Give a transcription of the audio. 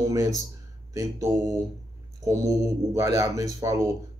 Momentos tentou, como o Galhardo mesmo falou,